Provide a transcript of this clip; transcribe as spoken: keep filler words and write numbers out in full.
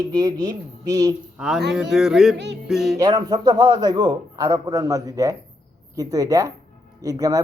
রিব্বি। আনিদরিব্বি। এরম শব্দ পাওয়া যাইব আরব কোরআন মাজিদে, কিন্তু এটা ঈদগামে।